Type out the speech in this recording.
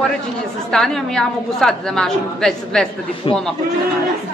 Poređenje sa Stanijom, ja mogu sad da mašem već sa 200 diploma, hoću da mašem.